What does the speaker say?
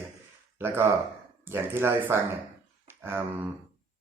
แล้วก็อย่างที่เล่าให้ฟังเนี่ย